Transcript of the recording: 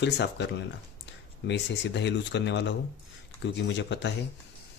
फिर साफ़ कर लेना। मैं इसे सीधा ही लूज़ करने वाला हूँ क्योंकि मुझे पता है।